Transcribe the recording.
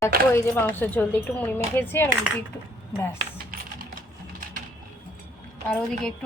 দেখো এই যে মাংসের ঝোল দিয়ে একটু মুড়ি মেখেছি, আর ওদিকে একটু ব্যাস, আর ওদিকে একটু।